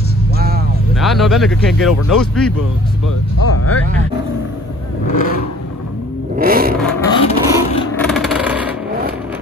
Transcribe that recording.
Wow. Now I know that nigga can't get over no speed bumps, but all right.